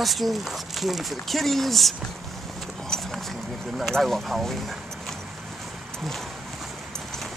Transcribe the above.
Costume, candy for the kiddies. Oh, tonight's gonna be a good night. I love Halloween.